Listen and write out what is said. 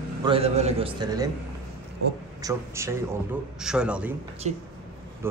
Burayı da böyle gösterelim. Hop, çok şey oldu. Şöyle alayım ki.